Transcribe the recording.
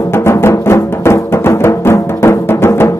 (no speech)